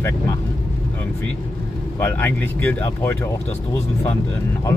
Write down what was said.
Wegmachen irgendwie. Weil eigentlich gilt ab heute auch das Dosenpfand in Holland.